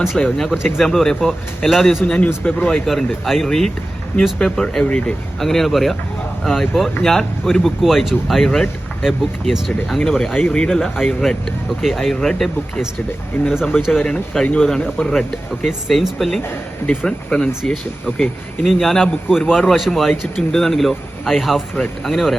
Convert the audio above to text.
മനസ്സിലായോ? ഞാൻ കുറച്ച് എക്സാമ്പിൾ പറയാം. അപ്പോൾ എല്ലാ ദിവസവും ഞാൻ ന്യൂസ് പേപ്പർ വായിക്കാറുണ്ട്. I read newspaper every day, അങ്ങനെയാണ് പറയുക. ഇപ്പോൾ ഞാൻ ഒരു ബുക്ക് വായിച്ചു. I read a book yesterday, അങ്ങനെ പറയാം. I read അല്ല, I read. Okay, I read a book yesterday. ഇന്നലെ സംഭവിച്ച കാര്യമാണ്, കഴിഞ്ഞു പോയതാണ്. അപ്പോൾ read. Okay, same spelling, different pronunciation. Okay, ഇനി ഞാൻ ആ ബുക്ക് ഒരുപാട് പ്രാവശ്യം വായിച്ചിട്ടുണ്ട് എന്നാണെങ്കിലോ, I have read, അങ്ങനെ പറയാം.